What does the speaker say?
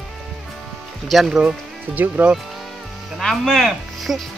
Hujan, bro. Sejuk, bro. Kenapa?